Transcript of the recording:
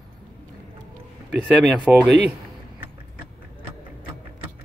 Percebem a folga aí?